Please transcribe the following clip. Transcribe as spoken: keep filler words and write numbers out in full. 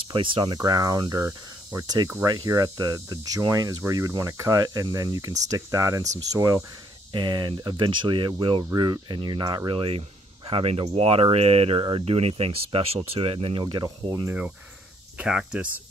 Place it on the ground or, or take right here at the, the joint is where you would wanna cut, and then you can stick that in some soil and eventually it will root and you're not really having to water it or, or do anything special to it, and then you'll get a whole new cactus.